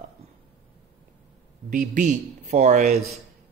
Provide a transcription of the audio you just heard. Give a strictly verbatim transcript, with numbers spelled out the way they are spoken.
be beat far as.